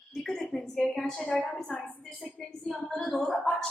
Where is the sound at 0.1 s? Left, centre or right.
Centre.